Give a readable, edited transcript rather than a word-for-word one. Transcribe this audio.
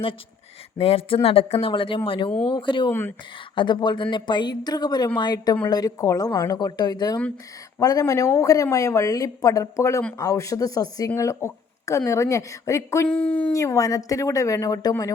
നേർച്ച നടക്കുന്ന വളരെ മനോഹരവും അതുപോലെ തന്നെ പൈതൃകപരമായിട്ടുമുള്ള ഒരു കുളമാണ് കേട്ടോ ഇത്. വളരെ മനോഹരമായ വള്ളിപ്പടർപ്പുകളും ഔഷധ സസ്യങ്ങളും ഒക്കെ നിറഞ്ഞ് ഒരു കുഞ്ഞു വനത്തിലൂടെ വേണം കേട്ടോ.